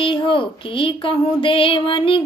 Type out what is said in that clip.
हो की कहूँ देवन।